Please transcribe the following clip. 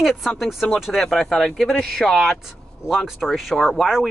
It's something similar to that, but I thought I'd give it a shot. Long story short, why are we